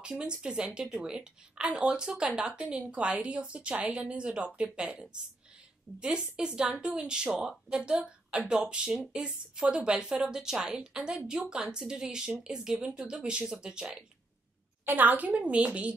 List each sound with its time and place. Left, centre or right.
0.0 s a woman's voice: centre
5.9 s speech: centre
14.9 s a woman's voice: right